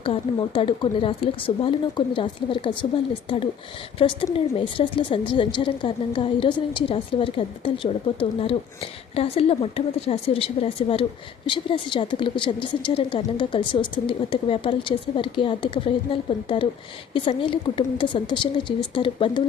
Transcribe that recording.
కారణమవుతాడు. కొన్ని రాశులకు శుభాలను, కొన్ని రాశుల వారికి అశుభాలను ఇస్తాడు. ప్రస్తుతం నేడు మేషరాశిలో చంద్ర సంచారం కారణంగా ఈ రోజు నుంచి రాశుల వారికి అద్భుతాలు చూడబోతూ ఉన్నారు. రాశుల్లో మొట్టమొదటి రాశి వృషభ రాశి వారు. వృషభ రాశి జాతకులకు చంద్ర సంచారం కారణంగా కలిసి వస్తుంది. వర్తక వ్యాపారాలు చేసే వారికి ఆర్థిక ప్రయోజనాలు పొందుతారు. ఈ సమయంలో కుటుంబంతో సంతోషంగా జీవిస్తారు. బంధువుల